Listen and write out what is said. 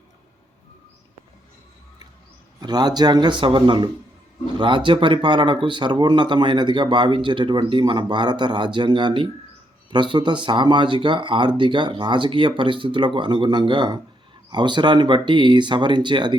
రాజ్యాంగ సవరణలు. రాజ్య పరిపాలనకు సర్వోన్నతమైనదిగా భావించేటటువంటి మన భారత రాజ్యాంగాన్ని ప్రస్తుత సామాజిక, ఆర్థిక, రాజకీయ పరిస్థితులకు అనుగుణంగా అవసరాన్ని బట్టి సవరించే.